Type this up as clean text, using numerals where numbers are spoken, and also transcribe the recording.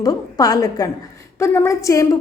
പാലൊക്കെയാണ്. ഇപ്പം നമ്മൾ ചേമ്പ്.